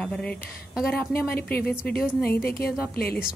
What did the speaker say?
Rate. अगर आपने हमारी प्रीवियस वीडियोस नहीं देखी है तो आप प्लेलिस्ट।